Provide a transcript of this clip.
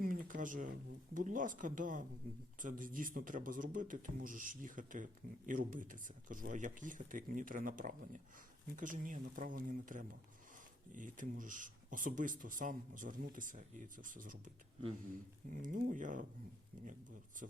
Мені каже: "Будь ласка, да, це дійсно треба зробити, ти можеш їхати і робити це". Кажу: "А як їхати, як мені треба направлення?" Він каже: "Ні, направлення не треба. І ти можеш особисто сам звернутися і це все зробити". Ну, я якби це.